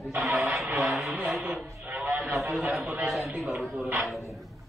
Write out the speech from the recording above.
Jadi sampai 10 hari ini ya itu 30 sampai 40 cm baru turun airnya.